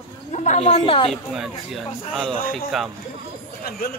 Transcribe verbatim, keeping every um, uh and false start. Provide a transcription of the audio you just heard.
Mengikuti pengajian Al-Hikam.